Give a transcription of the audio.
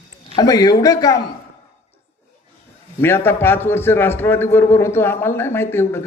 आणि मग एवढं काम, मी आता 5 वर्ष राष्ट्रवादी बरोबर होतो, आम्हाला नाही माहिती एवढं.